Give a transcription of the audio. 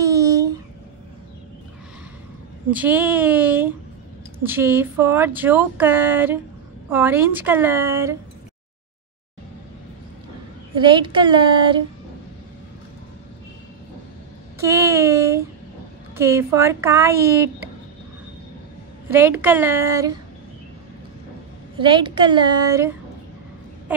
J, J for joker, orange color, red color. K, K for kite, red color, red color.